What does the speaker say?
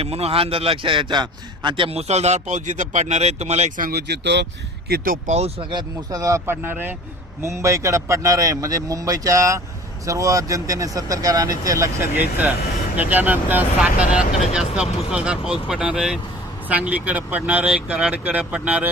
म्हणून हा अंदाज लक्षात घ्यायचा. आणि त्या मुसळधार पाऊस जिथं पडणार आहे, तुम्हाला एक सांगू इच्छितो की तो पाऊस सगळ्यात मुसळधार पडणार आहे, मुंबईकडे पडणार आहे. म्हणजे मुंबईच्या सर्व जनतेने सतर्क राहण्याचे लक्षात घ्यायचं. त्याच्यानंतर साताऱ्याकडे जास्त मुसळधार पाऊस पडणार आहे, सांगलीकडे पडणार आहे, कराडकडे पडणार आहे.